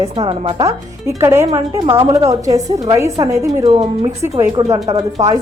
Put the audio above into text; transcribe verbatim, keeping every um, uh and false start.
వేస్తున్నాను అనమాట. ఇక్కడ ఏమంటే మామూలుగా వచ్చేసి రైస్ అనేది మీరు మిక్సీకి వేయకూడదు అంటారు, అది పాయిజన్.